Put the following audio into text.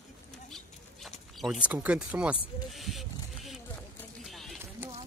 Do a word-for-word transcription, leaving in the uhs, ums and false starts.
Auziți cum cânt frumos?